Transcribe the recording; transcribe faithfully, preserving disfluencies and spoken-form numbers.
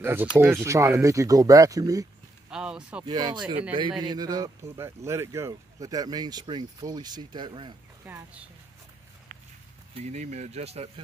As opposed to trying to make it go back, you mean? Oh, so pull it and Yeah, instead of babying then let it go. it up, pull it back, let it go. Let that main spring fully seat that round. Gotcha. Do you need me to adjust that pistol?